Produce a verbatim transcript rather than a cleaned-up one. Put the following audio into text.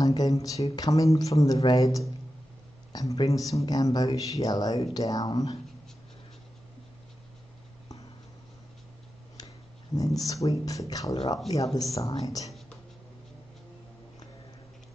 I'm going to come in from the red and bring some Gamboge yellow down and then sweep the colour up the other side.